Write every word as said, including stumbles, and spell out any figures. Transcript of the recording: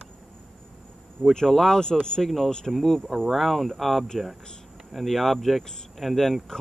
which allows those signals to move around objects, and the objects, and then